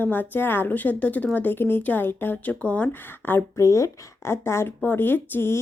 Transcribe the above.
আছে, আর আলু সেদ্ধ হচ্ছে, তোমরা দেখে নিয়েছো। আর এটা হচ্ছে কর্ন আর ব্রেড, আর তারপরে চিজ।